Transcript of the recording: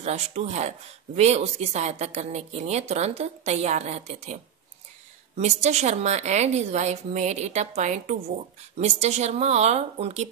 Rush to help. वे उसकी सहायता करने के लिए तुरंत तैयार रहते थे। Mr. Sharma and his wife made it a point to vote. Mister Sharma और उनकी